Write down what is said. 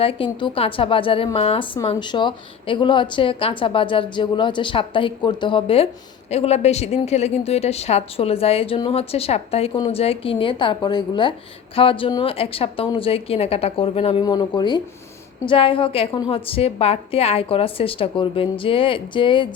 কিন্তু কাঁচা বাজারে মাছ মাংস এগুলো হচ্ছে কাঁচা বাজার যেগুলো হচ্ছে সাপ্তাহিক করতে হবে, এগুলো বেশি দিন খেলে কিন্তু এটা স্বাদ চলে যায়। এই জন্য হচ্ছে সাপ্তাহিক অনুযায়ী কিনে তারপরে এগুলো খাওয়ার জন্য এক সপ্তাহ অনুযায়ী কেনাকাটা করবেন আমি মনে করি। যাই হোক, এখন হচ্ছে বাড়তি আয় করার চেষ্টা করবেন। যে যে।